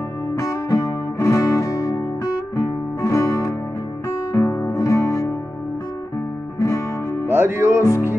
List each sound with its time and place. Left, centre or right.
0.4 s music: left
6.6 s music: left
7.2 s music: right